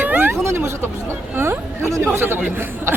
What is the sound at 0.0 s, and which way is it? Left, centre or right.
Vehicle, right.